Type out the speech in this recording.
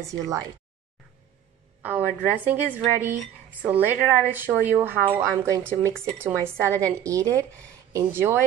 You like. Our dressing is ready. So later I will show you how I'm going to mix it to my salad and eat it. Enjoy.